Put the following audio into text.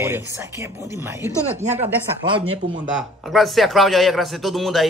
Isso aqui é bom demais. Então, Netinho, agradece a Cláudia, né, por mandar. Agradecer a Cláudia aí, agradecer a todo mundo aí.